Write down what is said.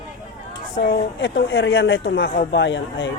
So, itong area na ito mga kaubayan ay